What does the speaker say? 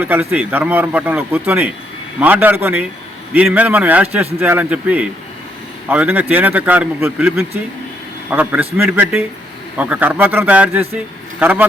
కలిసి ధర్మవరం పట్టణంలో కూర్చొని మాట్లాడుకొని దీని మీద మనం యాజిటేషన్ చేయాలని చెప్పి ఆ విధంగా చేనేత కార్మికులు పిలిపించి ఒక ప్రెస్ మీట్ పెట్టి ఒక కరపత్రం తయారు చేసి.